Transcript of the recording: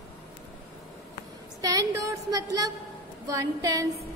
10 dots मतलब 1 tense.